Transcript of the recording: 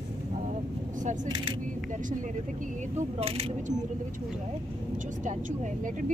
Sir से भी direction ले रहे थे कि ये तो ब्रॉन्ज ਦੇ ਵਿੱਚ, म्यूरल ਦੇ ਵਿੱਚ हो जाए, जो स्टैचू है, let it be.